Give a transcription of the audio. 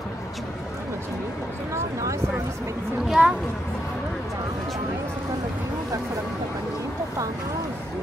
No, no, è solo un'ispezione. Secondo primo verso la vita.